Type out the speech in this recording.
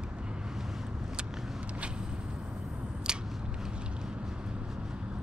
(no speech)